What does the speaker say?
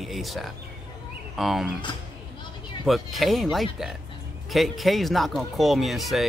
ASAP. But K ain't like that. K is not gonna call me and say,